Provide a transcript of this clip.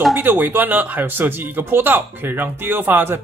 手臂的尾端呢，还有设计一个坡道，可以让第二发在。